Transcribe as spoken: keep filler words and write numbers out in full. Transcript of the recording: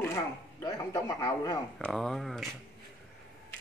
Luôn không? Để không chống mặt nào luôn không? Đó.